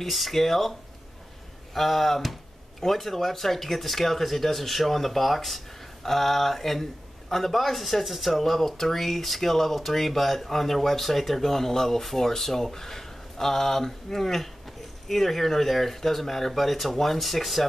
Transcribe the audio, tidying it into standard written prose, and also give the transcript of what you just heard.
Scale. Went to the website to get the scale because it doesn't show on the box. And on the box it says it's a level 3, skill level 3, but on their website they're going to level 4. So either here nor there, it doesn't matter. But it's a 1/6/7.